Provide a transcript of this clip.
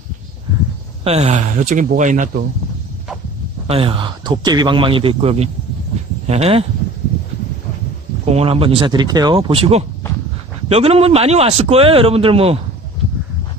에휴, 이쪽에 뭐가 있나 또. 아휴, 도깨비 방망이도 있고 여기. 예? 공원 한번 인사드릴게요. 보시고. 여기는 뭐 많이 왔을 거예요, 여러분들 뭐.